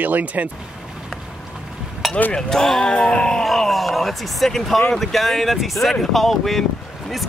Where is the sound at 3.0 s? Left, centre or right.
Left.